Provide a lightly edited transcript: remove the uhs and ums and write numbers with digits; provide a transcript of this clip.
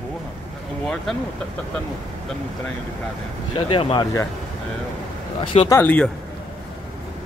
Porra, o óleo tá no trem ali pra dentro. Já derramaram já. É, acho que eu tá ali, ó.